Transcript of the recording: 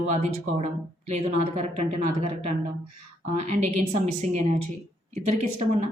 వాదించుకోవడం, లేదు నాది కరెక్ట్ అంటే నాది కరెక్ట్ అనడం, and again some missing energy. ఇద్దరికి ఇష్టం ఉన్న.